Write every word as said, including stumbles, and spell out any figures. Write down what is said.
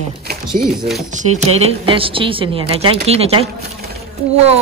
Jesus. See, J D, there's cheese in here. Này Jay, cheese này Jay. Wow.